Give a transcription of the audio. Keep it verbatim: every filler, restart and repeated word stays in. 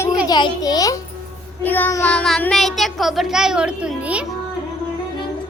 పూజ అయితే ఇక మా మమ్మీ అయితే కొబ్బరికాయ కొడుతుంది.